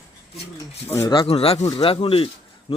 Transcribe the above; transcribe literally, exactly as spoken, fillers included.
రాకుండా రాకుండా రాకుండా.